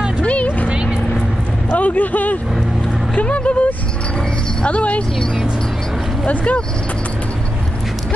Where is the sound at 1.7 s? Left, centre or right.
Left.